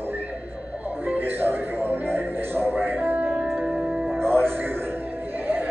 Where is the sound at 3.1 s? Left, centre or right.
Right.